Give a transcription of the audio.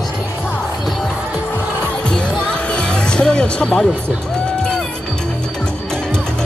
세령이는 참 말이 없어.